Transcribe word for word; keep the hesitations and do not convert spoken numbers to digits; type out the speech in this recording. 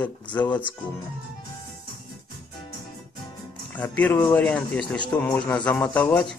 К заводскому. А первый вариант, если что, можно замотовать.